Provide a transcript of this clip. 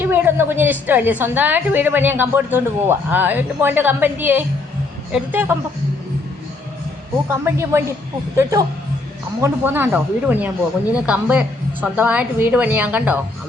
ഈ വീടൊന്നും കുഞ്ഞിന് ഇഷ്ടമല്ലേ? സ്വന്തമായിട്ട് വീട് പണിയാൻ കമ്പ് എടുത്തുകൊണ്ട് പോവാ. ആ എന്റെ മോന്റെ കമ്പന്തിയേ എടുത്തേ കമ്പ്. ഓ കമ്പന്തിയെ മോന്റെ. ഓ ചോച്ചോ കമ്പ് കൊണ്ട് പോന്നാണ്ടോ വീട് പണിയാൻ പോവാ. കുഞ്ഞിന് കമ്പ് സ്വന്തമായിട്ട് വീട് പണിയാൻ കണ്ടോ?